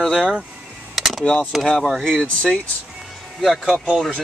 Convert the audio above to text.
There. We also have our heated seats. We got cup holders.